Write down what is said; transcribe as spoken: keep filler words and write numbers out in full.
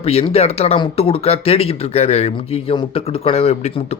இப்போ எந்த இடத்துலடா முட்டு கொடுக்க தேடிக்கிட்டு இருக்காரு. முக்கிய முட்டு கொடுக்கணும், எப்படி முட்டு.